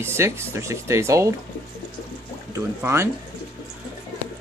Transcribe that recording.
6. They're 6 days old. Doing fine.